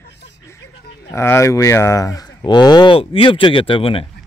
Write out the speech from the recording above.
아이고야. 오, 위협적이었다, 이번에.